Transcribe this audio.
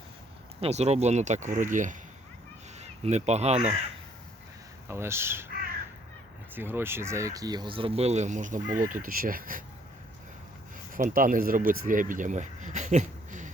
Ну, зроблено так вроді непогано, але ж ці гроші, за які його зробили, можна було тут ще фонтани зробити з лебедями.